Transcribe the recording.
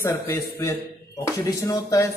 Surface पे oxidation होता है।